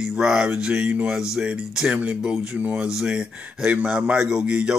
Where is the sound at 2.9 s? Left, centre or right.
Centre.